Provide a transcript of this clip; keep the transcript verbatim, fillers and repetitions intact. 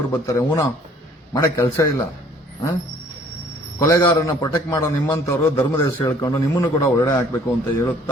ಬರ್ತಾರೆ. ಊನ ಮಾಡಕ್ ಕೆಲಸ ಇಲ್ಲ. ಆ? ಕೊಲೆಗಾರನ್ನ ಪ್ರೊಟೆಕ್ಟ್ ಮಾಡೋ ನಿಮ್ಮಂತವ್ರು ಧರ್ಮದ ಹೆಸರು ಹೇಳ್ಕೊಂಡು ನಿಮ್ಮನ್ನು ಕೂಡ ಒಳಗಡೆ ಹಾಕ್ಬೇಕು ಅಂತ ಹೇಳುತ್ತಾ.